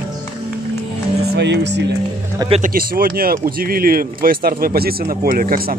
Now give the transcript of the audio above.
За свои усилия. Опять-таки сегодня удивили твои стартовые позиции на поле. Как сам